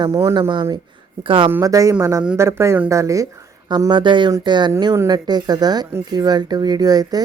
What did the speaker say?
నమో నమామి. ఇంకా అమ్మదయ మనందరిపై ఉండాలి. అమ్మదయ ఉంటే అన్నీ ఉన్నట్టే కదా. ఇంక ఇవాళ వీడియో అయితే.